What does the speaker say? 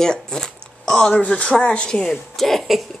Yeah. Oh, there was a trash can. Dang.